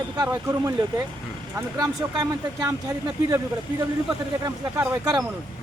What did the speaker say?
कारवाई करू म्हणले होते आणि ग्रामसेवक काय म्हणतात की आमच्या हद्दीतनं PW कडे, PW पत्र दिले ग्रामसेवकला कारवाई करा म्हणून.